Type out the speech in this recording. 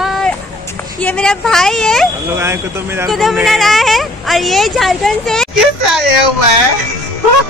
और ये मेरा भाई है, हम लोग आए कुतुब मीनार आए हैं और ये झारखंड से। कैसे आए हुए हैं?